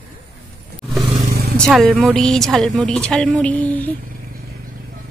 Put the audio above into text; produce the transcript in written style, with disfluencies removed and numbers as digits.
Jhalmuri jhalmuri jhalmuri.